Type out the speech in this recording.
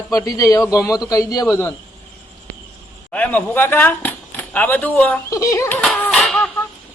પટી જાય હવે ગમો તો કહી દે બધાને. અરે મફુ કાકા, આ બધું.